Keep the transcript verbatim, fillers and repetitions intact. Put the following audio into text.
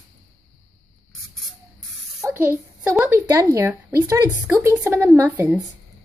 Okay, so what we've done here, we started scooping some of the muffins.